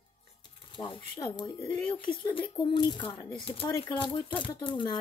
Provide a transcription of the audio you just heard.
Wow, și la voi e o chestiune de comunicare. Deci se pare că la voi toată lumea.